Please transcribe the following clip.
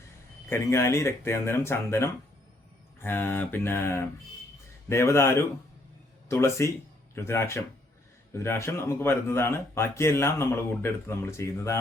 കരിങ്കാലി, രക്തചന്ദനം, ചന്ദനം, പിന്നെ ദേവദാരു, തുളസി, രുദ്രാക്ഷം. രുദ്രാക്ഷം നമുക്ക് വരുന്നതാണ്. ബാക്കിയെല്ലാം നമ്മൾ വുഡ് എടുത്ത് നമ്മൾ ചെയ്യുന്നതാണ്.